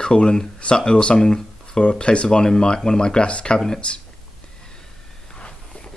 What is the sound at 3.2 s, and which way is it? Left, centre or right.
Speech, left.